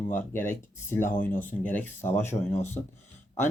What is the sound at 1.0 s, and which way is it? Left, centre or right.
Speech, left.